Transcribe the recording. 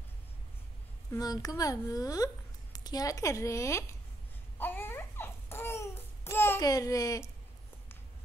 मोकू बाबू क्या कर रहे? क्या कर रहे?